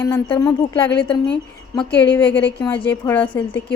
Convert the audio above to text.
नंतर मग भूक लागली तर मी मग केळी वगैरे किंवा जे फळ असेल ते.